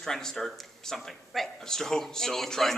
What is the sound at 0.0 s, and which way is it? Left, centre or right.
A woman's voice, centre.